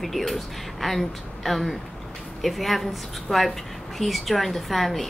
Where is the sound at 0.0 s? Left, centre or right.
Centre.